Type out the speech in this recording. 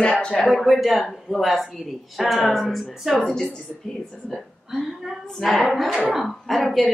When we're done, we'll ask Edie. She'll tell us what's Snapchat. So it just disappears, doesn't it? I don't know. I don't know. I don't get it.